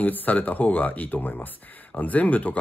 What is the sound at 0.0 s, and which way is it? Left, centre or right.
Speech, left.